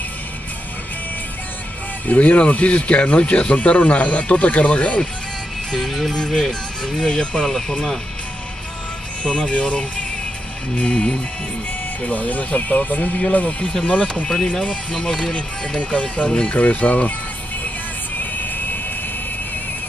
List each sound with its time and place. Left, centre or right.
2.0 s speech: left
5.7 s music: centre
6.3 s speech: centre
9.2 s speech: left
14.3 s speech: centre
15.8 s speech: left
18.2 s music: left